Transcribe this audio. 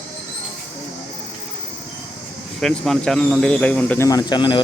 Friends, మన channel నుండి live ఉంటుంది. మన ఛానల్.